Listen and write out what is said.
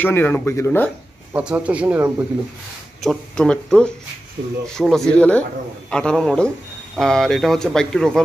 99 kilo না, 5699 kilo, চট্ট metro 16 সিরিয়ালে 18 model. আর এটা হচ্ছে বাইকটির অফার।